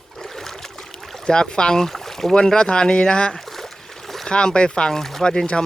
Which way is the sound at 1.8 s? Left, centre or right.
Centre.